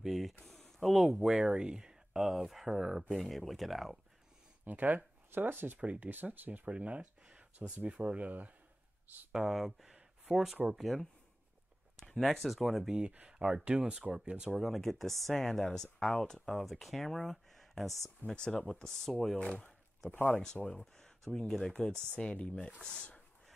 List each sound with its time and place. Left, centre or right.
0.0 s speech: centre
4.6 s speech: right
6.7 s speech: right
9.3 s speech: centre
12.1 s speech: centre
13.3 s speech: centre
14.6 s speech: centre
18.2 s speech: centre
20.1 s speech: left
20.8 s a sound: centre
21.4 s speech: centre
22.3 s speech: left